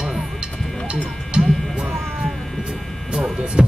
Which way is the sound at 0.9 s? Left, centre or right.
Centre.